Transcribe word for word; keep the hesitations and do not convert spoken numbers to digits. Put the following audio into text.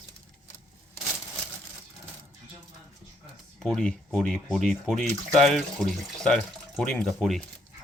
보리, 보리, 보리, 보리, 쌀, 보리, 쌀, 보리입니다. 보리.